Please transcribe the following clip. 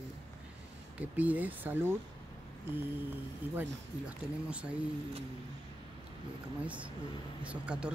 Que pide salud y bueno, y los tenemos ahí, como es, esos 14.